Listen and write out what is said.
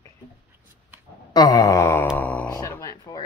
Oh. Should have went for